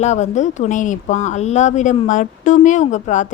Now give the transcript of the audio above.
வந்து துணை நிற்பான். அல்லாவிடம் மட்டுமே உங்கள் பிரார்த்தனை.